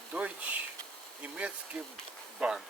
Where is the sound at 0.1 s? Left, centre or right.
Right.